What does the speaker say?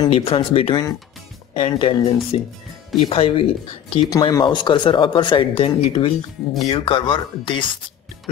Difference between and tangency. If I will keep my mouse cursor upper side, then it will give cover this.